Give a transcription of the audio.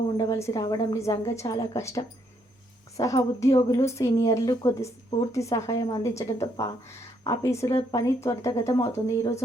ఉండవలసి రావడం నిజంగా చాలా కష్టం. సహ ఉద్యోగులు, సీనియర్లు కొద్ది పూర్తి సహాయం అందించడంతో ఆఫీసులో పని త్వరితగతం అవుతుంది. ఈరోజు.